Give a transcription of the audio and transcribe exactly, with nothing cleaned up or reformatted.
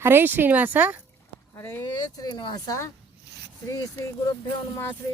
ಹರೇ ಶ್ರೀನಿವಾಸ. ಹರೇ ಶ್ರೀನಿವಾಸ. ಶ್ರೀ ಶ್ರೀ ಗುರುಭ್ಯೋ ನಮಃ. ಶ್ರೀ.